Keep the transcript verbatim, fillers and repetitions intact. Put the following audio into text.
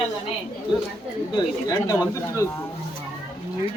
இந்த என்கிட்ட வந்துருக்கு.